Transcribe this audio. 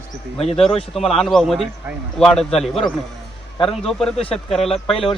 म्हणजे दरवर्षी तुम्हाला अनुभवामध्ये आहे ना. वाढत झाली, बरोबर नाही? कारण जोपर्यंत शेतकऱ्याला पहिल्या वर्षी.